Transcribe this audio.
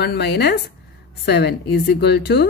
1 minus 7 is equal to.